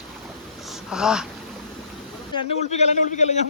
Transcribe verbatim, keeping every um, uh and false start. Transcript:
ആ, എന്നെ കുളിപ്പിക്കല്ല, എന്നെ കുളിപ്പിക്കല്ല ഞാൻ.